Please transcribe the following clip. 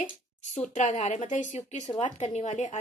सूत्राधार है, मतलब इस युग की शुरुआत करने वाले।